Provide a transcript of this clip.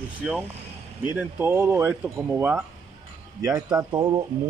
Miren todo esto cómo va. Ya está todo muy